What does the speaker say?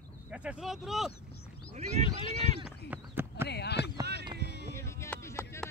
Throw throw. अरे यार।